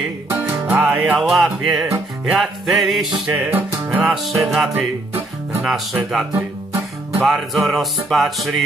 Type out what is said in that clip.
A ja łapię jak te liście nasze daty, nasze daty. Bardzo rozpaczliwie.